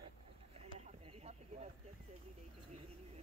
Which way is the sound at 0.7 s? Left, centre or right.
Right.